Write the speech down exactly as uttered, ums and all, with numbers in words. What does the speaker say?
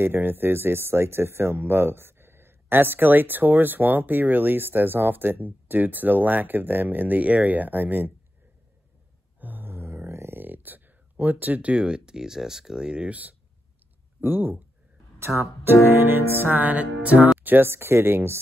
Enthusiasts like to film both. Escalators won't be released as often due to the lack of them in the area I'm in. Alright, what to do with these escalators? Ooh. Top ten inside a top. Just kidding.